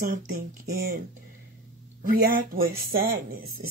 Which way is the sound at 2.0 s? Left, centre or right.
Right.